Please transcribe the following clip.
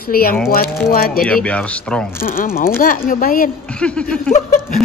Yang kuat-kuat. Jadi ya biar strong. Mau nggak nyobain?